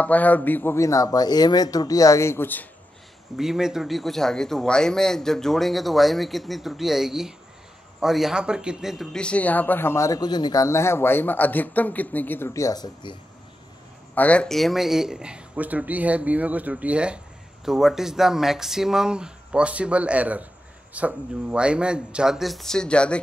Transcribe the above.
नापा है और बी को भी नापा है, ए में त्रुटि आ गई कुछ, बी में त्रुटि कुछ आ गई, तो वाई में जब जोड़ेंगे तो वाई में कितनी त्रुटि आएगी और यहाँ पर कितनी त्रुटि से यहाँ पर हमारे को जो निकालना है वाई में अधिकतम कितने की त्रुटि आ सकती है। अगर ए में ए कुछ त्रुटि है, बी में कुछ त्रुटि है, तो what is the maximum possible error, सब वाई में ज़्यादा से ज़्यादा।